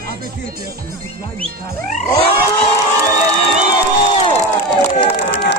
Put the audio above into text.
Apitite kuti twayikala.